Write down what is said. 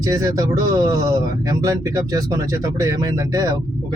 చేసేటప్పుడు ఎంప్లాయీని పికప్ చేసుకొని వచ్చేటప్పుడు ఏమైందంటే ఒక